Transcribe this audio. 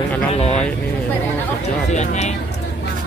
อันละ100นี่โอ้สุดยอดเลย